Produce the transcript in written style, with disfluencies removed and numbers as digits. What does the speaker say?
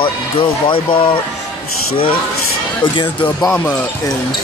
Girls volleyball shit against the Obama and.